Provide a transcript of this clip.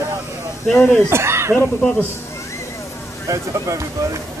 There it is, right up above us. Heads up, everybody.